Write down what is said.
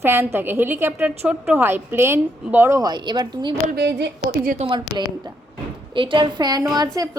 Fan থাকে। Helicopter ছোট্ট হয়, প্লেন বড় হয়। এবার তুমি বলবে যে ওই যে তোমার প্লেনটা, এটার ফ্যানও আছে।